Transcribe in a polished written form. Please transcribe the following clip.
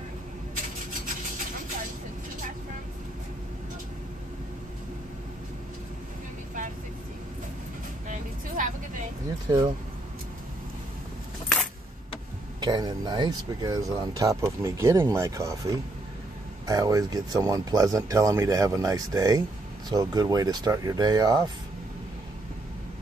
I'm sorry, you said 2 hash browns? It's going to be $5.16. 92. Have a good day. You too. Kind of nice because on top of me getting my coffee, I always get someone pleasant telling me to have a nice day. So a good way to start your day off.